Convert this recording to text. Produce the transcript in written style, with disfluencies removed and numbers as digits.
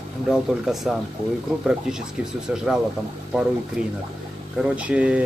Брал только самку. Икру практически всю сожрала, там пару икринок. Короче,